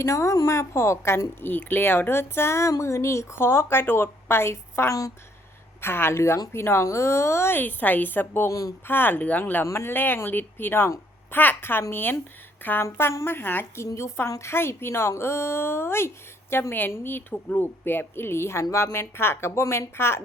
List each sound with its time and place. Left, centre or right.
0.0 s a woman's voice: left
8.4 s speech: left
8.9 s a woman's voice: left
13.8 s a woman's voice: left